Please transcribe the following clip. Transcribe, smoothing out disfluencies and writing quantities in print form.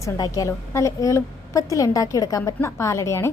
ഉണ്ടാക്കിയാലോ? നല്ല എളുപ്പത്തിൽ ഉണ്ടാക്കിയെടുക്കാൻ പറ്റുന്ന പാലടയാണ്.